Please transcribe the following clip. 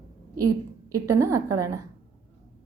ಈ ಹಿಟ್ಟನ್ನು ಹಾಕ್ಕೊಳ್ಳೋಣ.